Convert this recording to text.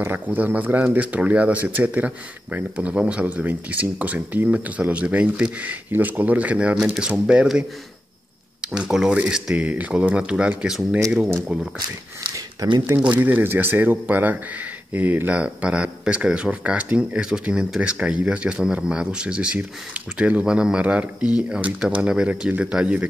Barracudas más grandes, troleadas, etcétera. Bueno, pues nos vamos a los de 25 centímetros, a los de 20, y los colores generalmente son verde, un color, el color natural que es un negro o un color café. También tengo líderes de acero para pesca de surfcasting. Estos tienen tres caídas, ya están armados, es decir, ustedes los van a amarrar y ahorita van a ver aquí el detalle de